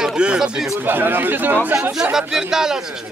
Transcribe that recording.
Za blisko. Się napierdalać.